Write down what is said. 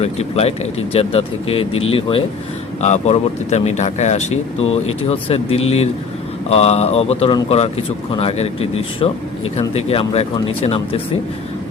একটি ফ্লাইট। এটি জেদ্দা থেকে দিল্লি হয়ে পরবর্তীতে আমি ঢাকায় আসি। তো এটি হচ্ছে দিল্লির অবতরণ করার কিছুক্ষণ আগের একটি দৃশ্য। এখান থেকে আমরা এখন নিচে নামতেছি।